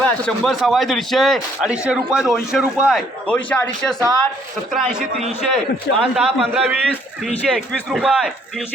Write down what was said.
100, 125, 150, 250 रुपये, 200 रुपये, 200, 250, 60, 70, 80, 300, 5, 10, 15, 20, 321 रुपये, 300.